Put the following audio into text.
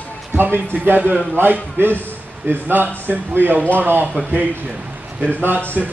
Coming together like this is not simply a one-off occasion. It is not simply